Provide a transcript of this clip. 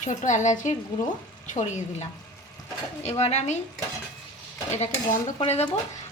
ছোটো এলাচের গুঁড়ো ছড়িয়ে দিলাম। এবার আমি এটাকে বন্ধ করে দেবো।